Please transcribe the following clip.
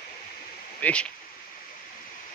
Fish.